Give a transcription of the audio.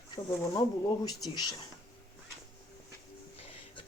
Щоб воно було густіше.